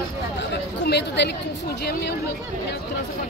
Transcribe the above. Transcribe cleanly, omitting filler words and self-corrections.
Com medo dele confundir a minha trança com a